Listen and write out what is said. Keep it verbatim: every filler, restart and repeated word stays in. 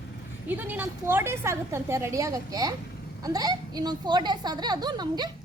ಇದು ಇನ್ನೊಂದು four days ಆಗುತ್ತಂತೆ ready ಆಗೋಕ್ಕೆ. ಅಂದರೆ ಇನ್ನೊಂದು ಫೋರ್ ಡೇಸ್ ಆದರೆ ಅದು ನಮಗೆ.